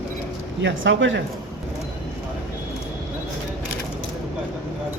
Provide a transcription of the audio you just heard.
या, सावकाश या.